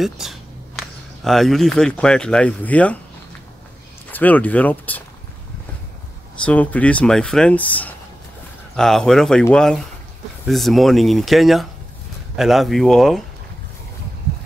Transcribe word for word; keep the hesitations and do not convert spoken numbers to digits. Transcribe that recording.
It. Uh, you live very quiet life here. It's well developed. So please, my friends, uh, wherever you are, this is morning in Kenya. I love you all.